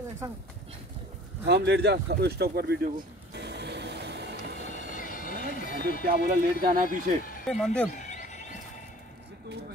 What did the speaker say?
हम लेट जा, स्टॉप कर वीडियो को। क्या बोला, लेट जाना है पीछे। मनदेव।